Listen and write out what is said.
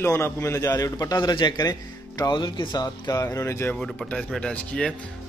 Lawn आपको मिलने जा रही है। दुपट्टा ज़रा चेक करें, ट्राउज़र के साथ का इन्होंने जो है वो दुपट्टा इसमें अटैच किया है।